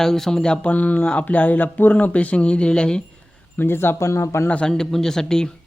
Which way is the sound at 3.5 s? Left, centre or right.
Left.